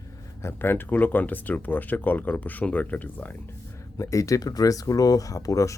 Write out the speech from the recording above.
হ্যাঁ, প্যান্টগুলো কন্ট্রাস্টের উপর আসছে, কলকার উপর সুন্দর একটা ডিজাইন। মানে এই টাইপের ড্রেসগুলো আপুরা।